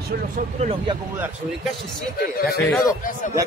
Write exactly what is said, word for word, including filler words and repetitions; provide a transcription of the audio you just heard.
Yo los otros los voy a acomodar sobre calle siete, de aquel Sí. lado, de